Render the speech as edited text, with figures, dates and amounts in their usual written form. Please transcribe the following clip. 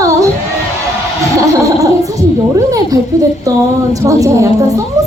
이게 사실 여름에 발표됐던 저희 맞아요. 약간 summer.